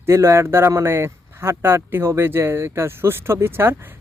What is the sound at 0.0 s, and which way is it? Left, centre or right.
Speech, right.